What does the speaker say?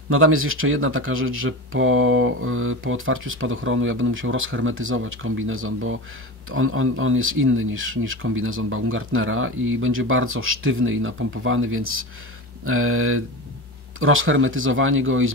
No tam jest jeszcze jedna taka rzecz, że po otwarciu spadochronu ja będę musiał rozhermetyzować kombinezon, bo on jest inny niż kombinezon Baumgartnera i będzie bardzo sztywny i napompowany, więc rozhermetyzowanie go i